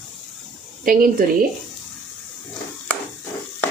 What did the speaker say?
ತೆಂಗಿನ ತುರಿ.